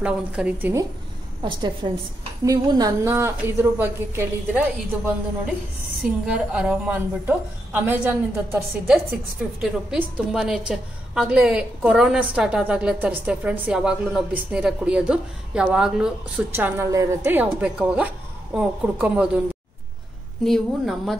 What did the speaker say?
ಒಂದು ಕರಿತೀನಿ ಅಷ್ಟೇ ಫ್ರೆಂಡ್ಸ್. ನೀವು ನನ್ನ ಇದ್ರ ಬಗ್ಗೆ ಕೇಳಿದರೆ ಇದು ಬಂದು ನೋಡಿ ಸಿಂಗರ್ ಅರೋಮಾ ಅಂದ್ಬಿಟ್ಟು ಅಮೆಜಾನ್ನಿಂದ ತರಿಸಿದ್ದೆ, 650 ರುಪೀಸ್. ತುಂಬಾ ಆಗಲೇ ಕೊರೋನಾ ಸ್ಟಾರ್ಟ್ ಆದಾಗಲೇ ತರಿಸ್ದೆ ಫ್ರೆಂಡ್ಸ್. ಯಾವಾಗಲೂ ನಾವು ಬಿಸಿನೀರೇ ಕುಡಿಯೋದು, ಯಾವಾಗಲೂ ಸ್ವಿಚ್ ಆನಲ್ಲೇ ಇರುತ್ತೆ, ಯಾವಾಗ ಬೇಕಾವಾಗ ಕುಡ್ಕೊಬೋದು. ನೀವು ನಮ್ಮ.